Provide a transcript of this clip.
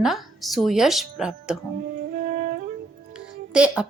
सुयश प्राप्त हो। ते।